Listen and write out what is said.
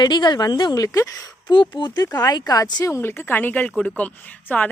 செடிகள் வந்து உங்களுக்கு பூ பூத்து காய் காய்ச்சி உங்களுக்கு கனிகள் கொடுக்கும். ஸோ.